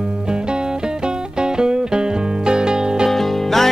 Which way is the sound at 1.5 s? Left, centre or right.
Right.